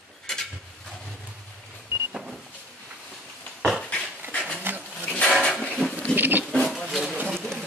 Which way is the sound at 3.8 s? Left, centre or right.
Centre.